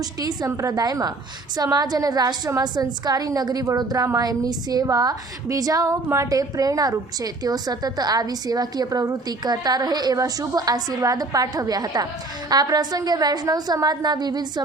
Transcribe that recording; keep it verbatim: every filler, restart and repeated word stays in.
પુષ્ટિ સંપ્રદાયમાં સમાજ અને રાષ્ટ્રમાં સંસ્કારી નગરી વડોદરામાં એમની સેવા બીજાઓ માટે પ્રેરણારૂપ છે. તેઓ સતત આવી સેવાકીય પ્રવૃત્તિ કરતા રહે એવા શુભ આશીર્વાદ પાઠવ્યા હતા. આ પ્રસંગે વૈષ્ણવ સમાજના વિવિધ.